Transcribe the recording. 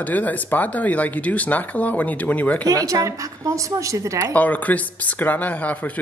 I do that. It's bad though. You do snack a lot when you work in that time. Yeah, a giant pack of Monster Munch the other day. Or a crisp scranner halfway through.